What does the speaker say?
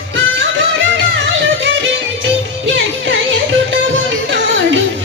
ఆభరణాలు ధరించి ఎట్ట ఎదుట ఉన్నాడు.